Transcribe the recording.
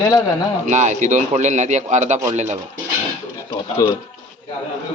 नाही, ती दोन फोडलेली नाही, ती एक अर्धा फोडलेला बघ. स्टॉप.